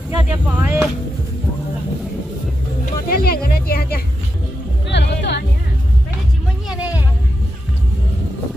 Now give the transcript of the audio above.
Giờ tiền bỏ mà thế liền cái này chị hả chị? Bây giờ chỉ muốn nhẹ này.